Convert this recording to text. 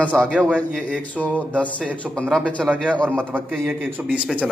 आ गया हुआ है, ये 110 से 115 पे चला गया और मुतवक्के ये कि 120 पे चला।